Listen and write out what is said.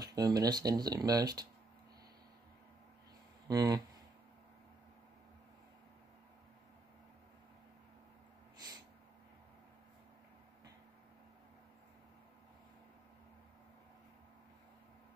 21.